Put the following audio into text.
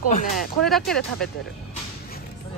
構ね、これだけで食べてる。